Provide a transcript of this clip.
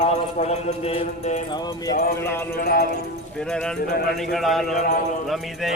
பிறரன்பு பணிகளாலும் நம்.